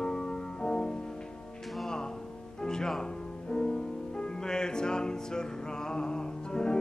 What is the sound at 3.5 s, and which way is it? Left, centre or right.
Music, centre.